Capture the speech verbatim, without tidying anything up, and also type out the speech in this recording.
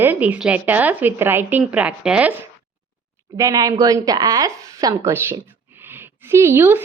These letters with writing practice. Then I am going to ask some questions. See, you.